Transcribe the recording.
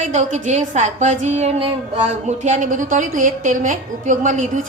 કહી દઉં કે જે શાકભાજી અને મુઠિયાને બધું તળ્યું હતું એ જ તેલ મેં ઉપયોગમાં લીધું.